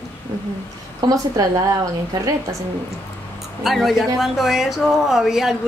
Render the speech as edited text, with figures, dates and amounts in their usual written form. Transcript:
¿Cómo se trasladaban? ¿En carretas? Ah, no, ya cuando eso había algún